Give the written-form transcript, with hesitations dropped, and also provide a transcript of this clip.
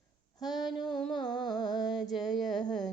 Hanuma Jaya.